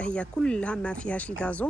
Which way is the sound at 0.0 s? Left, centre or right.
Centre.